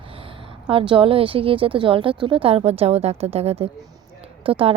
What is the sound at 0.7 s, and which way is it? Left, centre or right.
Speech, right.